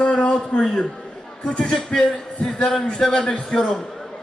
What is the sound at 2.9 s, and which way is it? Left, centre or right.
Speech, centre.